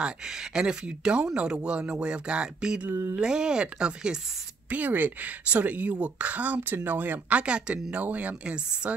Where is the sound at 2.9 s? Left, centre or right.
Right.